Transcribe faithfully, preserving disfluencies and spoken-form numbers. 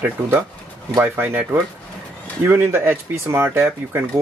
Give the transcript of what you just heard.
To the Wi-Fi network. Even in the H P Smart app, you can go.